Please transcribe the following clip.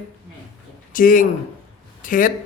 จริง เท็จ